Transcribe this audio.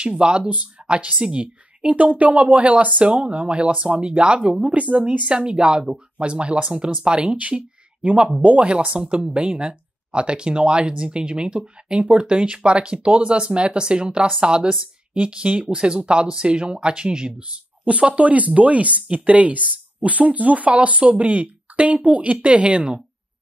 Motivados a te seguir. Então, ter uma boa relação, né, uma relação amigável, não precisa nem ser amigável, mas uma relação transparente e uma boa relação também, né, até que não haja desentendimento, é importante para que todas as metas sejam traçadas e que os resultados sejam atingidos. Os fatores 2 e 3, o Sun Tzu fala sobre tempo e terreno.